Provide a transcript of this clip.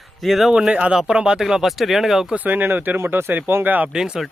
ஏதோ ஒன்று, அது அப்புறம் பார்த்துக்கலாம், ஃபர்ஸ்ட் ரேணுகாவுக்கு சுயநினைவு திரும்பட்டும், சரி போங்க அப்படின்னு சொல்லிட்டு.